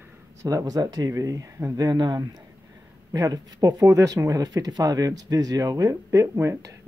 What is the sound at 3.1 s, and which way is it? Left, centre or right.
Speech, right.